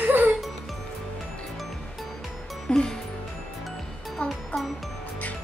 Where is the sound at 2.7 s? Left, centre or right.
Left.